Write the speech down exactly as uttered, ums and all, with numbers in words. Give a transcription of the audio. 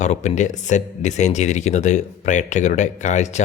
കറുപ്പിന്റെ set design ചെയ്തിരിക്കുന്നത്. പ്രേക്ഷകരുടെ കാഴ്ച.